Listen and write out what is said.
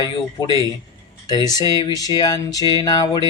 वायू पुढे, तैसे विषयांचे नावडे.